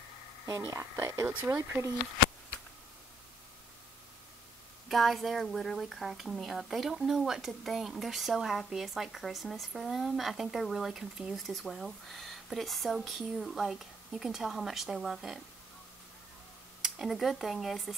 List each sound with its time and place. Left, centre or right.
0.7 s speech: right
4.8 s speech: centre
11.4 s speech: centre
16.8 s speech: centre